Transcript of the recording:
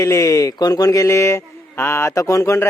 गेले? कोण कोण गेले? हा, आता कोण कोण?